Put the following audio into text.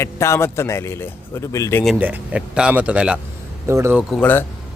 എട്ടാമത്തെ നിലയിൽ, ഒരു ബിൽഡിങ്ങിന്റെ എട്ടാമത്തെ നില. ഇതിങ്ങോട്ട് നോക്കുമ്പോൾ.